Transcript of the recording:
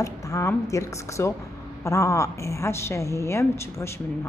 الطعام ديال الكسكسو رائعة شهية ما تشبعوش منها.